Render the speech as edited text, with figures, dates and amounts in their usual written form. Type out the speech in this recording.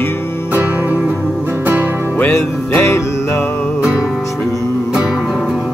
You with a love true.